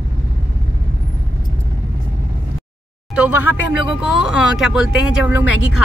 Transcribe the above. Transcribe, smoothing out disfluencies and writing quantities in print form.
तो वहाँ पे हम लोगों को क्या बोलते हैं, जब हम लोग मैगी खा